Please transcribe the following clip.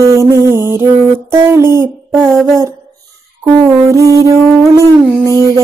നീരു തളിപ്പവർ കൂരിരുളിൻ.